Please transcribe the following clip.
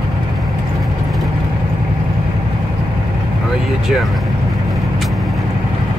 No i jedziemy.